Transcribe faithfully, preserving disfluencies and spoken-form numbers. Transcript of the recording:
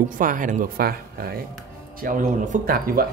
Đúng pha hay là ngược pha. Đấy, chiếc audio nó phức tạp như vậy.